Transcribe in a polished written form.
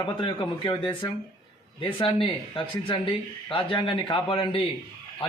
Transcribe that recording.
కరపత్రం యొక్క ముఖ్య ఉద్దేశం దేశాన్ని రక్షించండి, రాజ్యాంగాన్ని కాపాడండి.